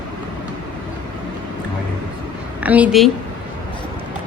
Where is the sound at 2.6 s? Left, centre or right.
Centre.